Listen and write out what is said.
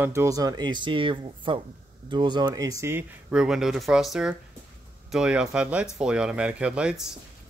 Dual zone AC, front dual zone AC, rear window defroster, dually off headlights, fully automatic headlights.